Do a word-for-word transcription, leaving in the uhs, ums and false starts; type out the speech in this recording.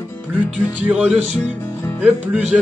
Plus tu tires dessus, et plus elle